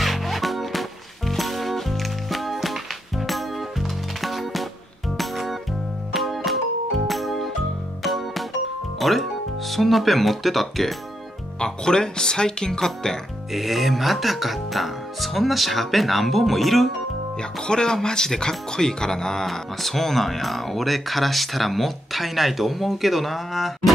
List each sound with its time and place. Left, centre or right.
0.0 s music: centre
9.0 s speech: centre
11.6 s speech: centre
13.5 s speech: centre
17.4 s speech: centre
19.4 s speech: centre